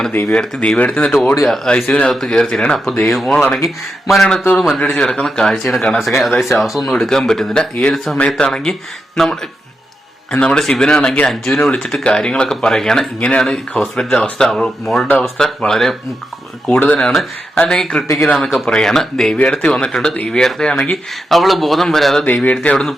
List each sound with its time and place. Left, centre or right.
0.3 s speech: centre
3.0 s speech: centre
3.3 s speech: centre
4.8 s speech: centre
5.2 s speech: centre
16.6 s speech: centre
17.0 s speech: centre
19.4 s speech: centre
21.2 s speech: centre